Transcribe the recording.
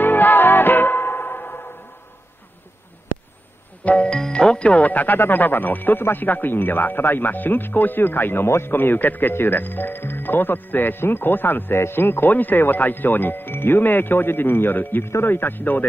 東京高田馬場の一橋学院では、ただいま春季講習会の申し込み受付中です。高卒生、新高3生、新高2生を対象に、有名教授陣による行き届いた指導で。